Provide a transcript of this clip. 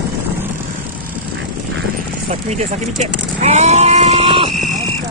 先見て先見て。あー。